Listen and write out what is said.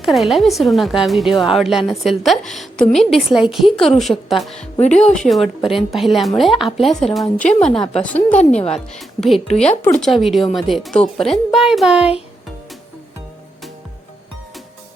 करायला विसरू नका. व्हिडिओ आवडला नसेल तर तुम्ही डिसलाईकही करू शकता. व्हिडिओ शेवटपर्यंत पाहिल्यामुळे आपल्या सर्वांचे मनापासून धन्यवाद. भेटूया पुढच्या व्हिडिओमध्ये, तोपर्यंत बाय बाय.